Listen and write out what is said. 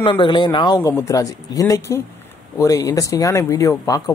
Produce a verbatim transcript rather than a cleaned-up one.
நண்பர்களே, நான் உங்கள் முத்துராஜ். இன்னைக்கு ஒரு இன்ட்ரெஸ்டிங்கான வீடியோ பார்க்க.